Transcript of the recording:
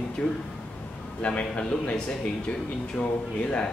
Trước là màn hình lúc này sẽ hiện chữ intro, nghĩa là.